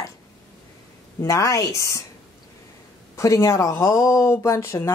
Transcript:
Nice. Putting out a whole bunch of